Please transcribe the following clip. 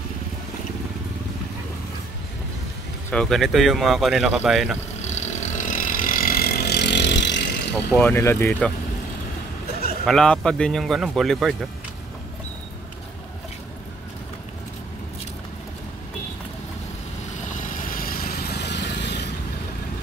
So ganito yung mga kanila kabayan na. Upuan nila dito. Malapad din yung ano, boulevard. Oh.